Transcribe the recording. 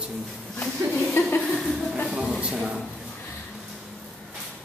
এখন হচ্ছে না।